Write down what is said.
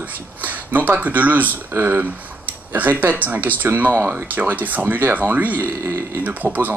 Non pas que Deleuze répète un questionnement qui aurait été formulé avant lui et ne propose